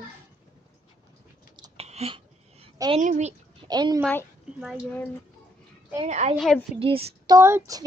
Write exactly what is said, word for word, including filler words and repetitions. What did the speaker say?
And we and my my um, and I have this tall tree.